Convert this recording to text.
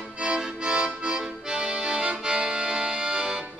(no speech)